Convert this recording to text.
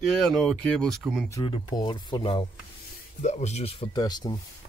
Yeah, no cables coming through the port for now. That was just for testing.